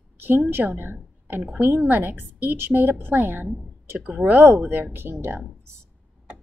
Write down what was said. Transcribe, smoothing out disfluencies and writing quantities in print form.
King Jonah and Queen Lennox each made a plan to grow their kingdoms.